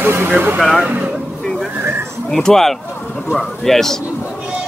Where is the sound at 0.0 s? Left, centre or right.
Right.